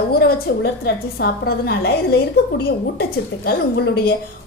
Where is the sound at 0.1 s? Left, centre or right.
Left.